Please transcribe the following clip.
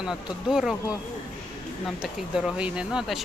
Надто дорого. Нам такий дорогий не треба.